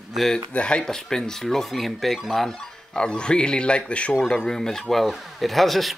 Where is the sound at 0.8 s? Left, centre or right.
Centre.